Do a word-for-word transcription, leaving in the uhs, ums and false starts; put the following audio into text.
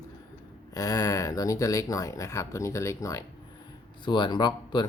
อ่า ตัวนี้จะเล็กหน่อยนะครับ ตัวนี้จะเล็กหน่อย ส่วนบล็อกตัว